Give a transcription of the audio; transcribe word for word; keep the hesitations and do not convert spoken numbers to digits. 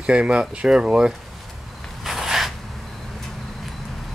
Came out to Chevrolet.